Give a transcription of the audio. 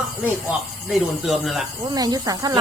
เลขออกได้โดนเติมนั่นแหละ โอ้แม่นอยู่สังคัน